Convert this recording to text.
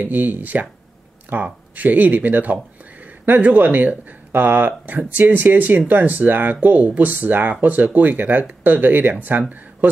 以下啊，血液里面的铜。那如果你间歇性断食啊，过午不食啊，或者故意给他饿个一两餐，或